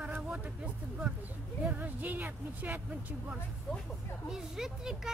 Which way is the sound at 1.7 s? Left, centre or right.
Right.